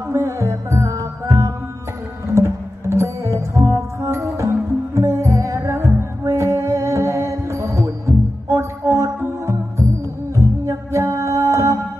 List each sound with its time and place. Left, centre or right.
0.1 s music: right